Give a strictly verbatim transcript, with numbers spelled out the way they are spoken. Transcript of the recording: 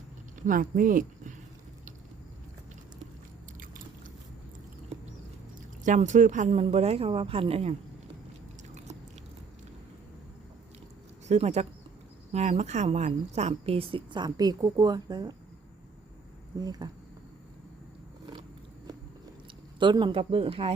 หมากนี่ จำซื้อพันธุ์มันบ่ได้ค่ะว่าพันธุ์อะไรอย่าง ซื้อมาจาก งานมะขามหวานสามปีสามปีกว่าๆแล้ว นี่ค่ะ ต้นมันกับเบิกไทย